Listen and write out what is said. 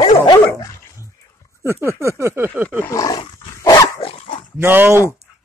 No.